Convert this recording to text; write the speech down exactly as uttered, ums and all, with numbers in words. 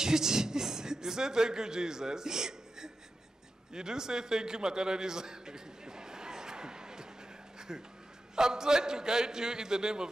You, Jesus. You say thank you, Jesus. You do say thank you, Makananisa. I'm trying to guide you in the name of